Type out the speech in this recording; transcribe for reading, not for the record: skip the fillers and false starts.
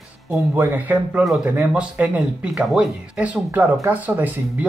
Un buen ejemplo lo tenemos en el picabueyes. Es un claro caso de simbiosis.